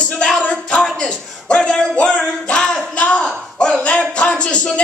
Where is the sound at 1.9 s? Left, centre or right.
Centre.